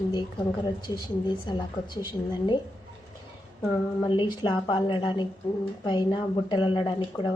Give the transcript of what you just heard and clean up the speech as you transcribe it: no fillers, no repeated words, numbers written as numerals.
కంకర వచ్చేసింది, సలాక్ వచ్చేసిందండి. మళ్ళీ స్లాబ్ అల్లడానికి, పైన బుట్టలు అల్లడానికి కూడా.